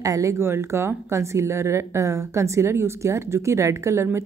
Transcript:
एले गर्ल का concealer use किया जो कि रेड कलर में।